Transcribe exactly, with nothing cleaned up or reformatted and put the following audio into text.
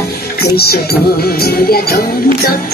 食いしょこりゃどんと。